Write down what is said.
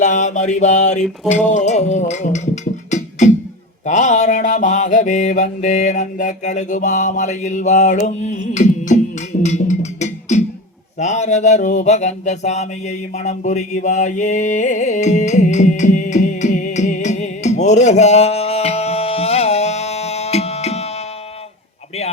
அறிவாரிப்போ காரணமாகவே வந்தேன் அந்த கழுகுமாமலையில் வாழும் சாரத ரூபகந்த சாமியை மனம் புரிகிவாயே. முருகா. அப்படியே.